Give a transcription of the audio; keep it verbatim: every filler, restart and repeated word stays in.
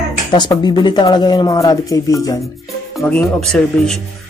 Tapos pag bibili talaga yan ng mga rabbit kaibigan, maging observation,